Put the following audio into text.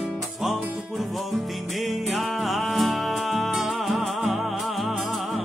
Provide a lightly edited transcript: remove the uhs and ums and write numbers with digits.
Mas volto por volta e meia.